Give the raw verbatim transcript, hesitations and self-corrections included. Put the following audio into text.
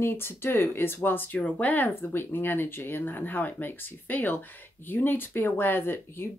Need to do is, whilst you're aware of the weakening energy and, and how it makes you feel, you need to be aware that you